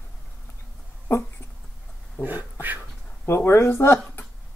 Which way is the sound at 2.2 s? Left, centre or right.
Right.